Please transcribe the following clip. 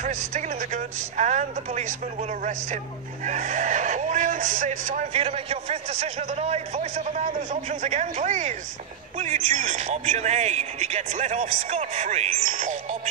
Chris stealing the goods, and the policeman will arrest him. Audience, it's time for you to make your fifth decision of the night. Voiceover man, those options again, please. Will you choose option A, he gets let off scot-free, or option